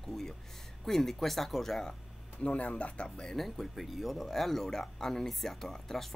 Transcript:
Io. Quindi questa cosa non è andata bene in quel periodo e allora hanno iniziato a trasformare.